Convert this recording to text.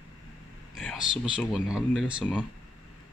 哎呀，是不是我拿的那个什么？